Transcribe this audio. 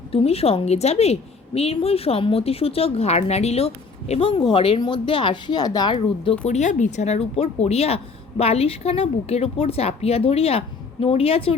তুমি সঙ্গে যাবে? মৃন্ময়ী সম্মতিসূচক ঘাড় নাড়িল এবং ঘরের মধ্যে আসিয়া দ্বার রুদ্ধ করিয়া বিছানার উপর পড়িয়া বালিশখানা বুকের উপর চাপিয়া ধরিয়া নড়িয়া।